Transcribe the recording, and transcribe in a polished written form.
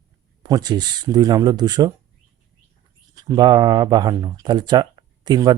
25, 2 নামলো 252। তাহলে 4 তিনবার।